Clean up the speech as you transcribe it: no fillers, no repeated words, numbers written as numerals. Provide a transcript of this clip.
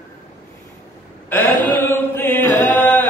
القيام.